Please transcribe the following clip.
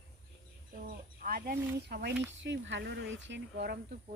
তো আজ আমি সবাই নিশ্চয়ই ভালো রয়েছেন, গরম তো।